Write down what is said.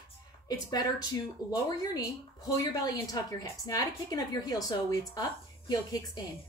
It's better to lower your knee, pull your belly, and tuck your hips. Now add a kicking of your heel, so it's up, heel kicks in.